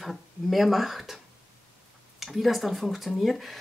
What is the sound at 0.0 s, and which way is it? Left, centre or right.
Speech, centre.